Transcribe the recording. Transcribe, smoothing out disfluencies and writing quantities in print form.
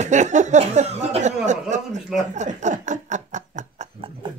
Lan kazımışlar.